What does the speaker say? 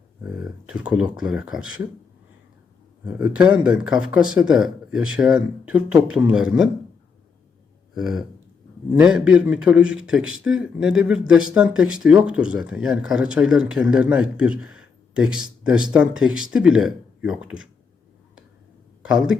Türkologlara karşı. Öte yandan Kafkasya'da yaşayan Türk toplumlarının ne bir mitolojik teksti ne de bir destan teksti yoktur zaten. Yani Karaçayların kendilerine ait bir destan teksti bile yoktur. Kaldı.